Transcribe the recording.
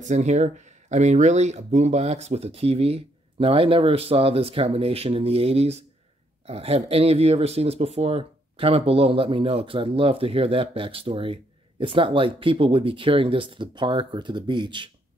In here. I mean, really, a boombox with a TV? Now, I never saw this combination in the 80s. Have any of you ever seen this before? Comment below and let me know, because I'd love to hear that backstory. It's not like people would be carrying this to the park or to the beach.